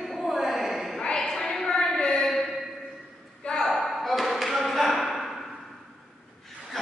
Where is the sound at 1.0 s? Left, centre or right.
Centre.